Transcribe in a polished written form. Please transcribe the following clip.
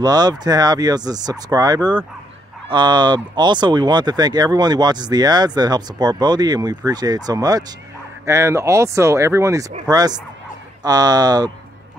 Love to have you as a subscriber. Also, we want to thank everyone who watches the ads that helps support Bodhi, and we appreciate it so much. And also, everyone who's pressed